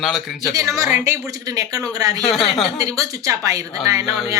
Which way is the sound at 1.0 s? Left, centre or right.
Right.